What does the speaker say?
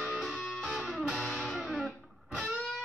(no speech)